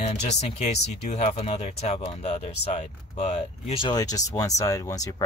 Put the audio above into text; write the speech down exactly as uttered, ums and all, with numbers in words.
And just in case you do have another tab on the other side, but usually just one side once you press.